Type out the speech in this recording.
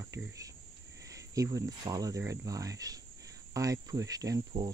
Doctors. He wouldn't follow their advice. I pushed and pulled.